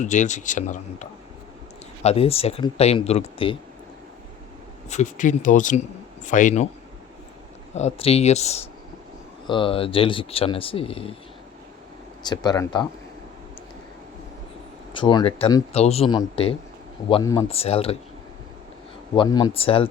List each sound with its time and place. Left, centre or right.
0.0 s speech: left
2.0 s speech: left
4.9 s speech: left
7.8 s speech: left
12.2 s speech: centre
14.9 s speech: centre
19.1 s speech: centre